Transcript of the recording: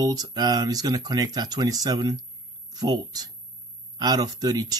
It's going to connect at 27 volt out of 32.